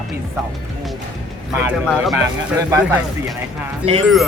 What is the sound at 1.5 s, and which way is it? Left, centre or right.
Speech, centre.